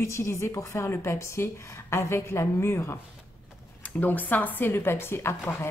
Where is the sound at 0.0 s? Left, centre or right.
Left.